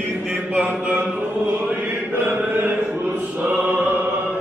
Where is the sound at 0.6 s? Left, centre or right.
Right.